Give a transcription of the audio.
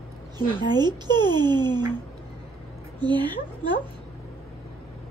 You like it? Yeah, love?